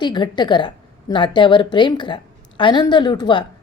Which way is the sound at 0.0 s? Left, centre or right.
Centre.